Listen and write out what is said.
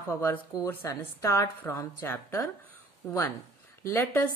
Hours course and start from chapter 1. Let us